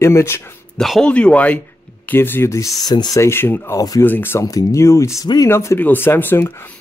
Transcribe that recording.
image. The whole UI gives you this sensation of using something new. It's really not typical Samsung.